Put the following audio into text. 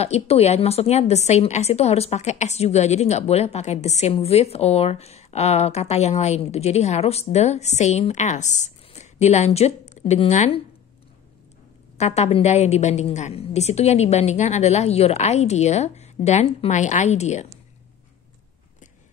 Itu ya, maksudnya the same as itu harus pakai as juga. Jadi nggak boleh pakai the same with or kata yang lain gitu. Jadi harus the same as. Dilanjut dengan kata benda yang dibandingkan. Di situ yang dibandingkan adalah your idea dan my idea.